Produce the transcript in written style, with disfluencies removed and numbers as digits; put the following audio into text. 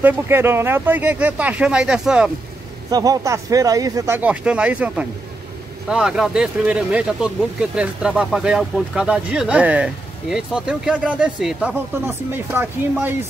Antônio Buqueirão, né? Antônio, o que você tá achando aí dessa volta às feiras aí? Você tá gostando aí, seu Antônio? Tá, agradeço primeiramente a todo mundo que precisa trabalhar para ganhar o ponto de cada dia, né? É. E a gente só tem o que agradecer. Tá voltando assim meio fraquinho, mas